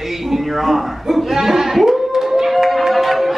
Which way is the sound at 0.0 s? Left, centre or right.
Centre.